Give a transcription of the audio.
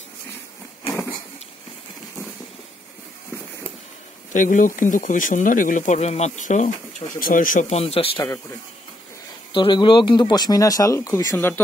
তো এগুলো কিন্তু খুবই সুন্দর, এগুলো পড়বে মাত্র 650 টাকা করে। তো এগুলো কিন্তু পশমিনা শাল, খুবই সুন্দর। তো।